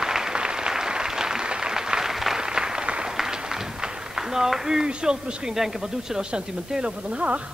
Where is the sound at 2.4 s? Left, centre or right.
Centre.